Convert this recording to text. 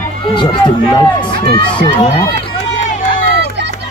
Justin Knight of St. Rock.